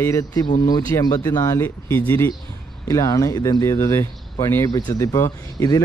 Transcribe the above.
1384 ഹിജിരിയിലാണ് ഇതെന്ത് ചെയ്തത്, പണിയിപ്പിച്ചത്. ഇപ്പോൾ ഇതിൽ.